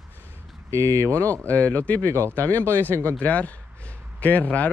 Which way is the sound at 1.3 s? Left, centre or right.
Left.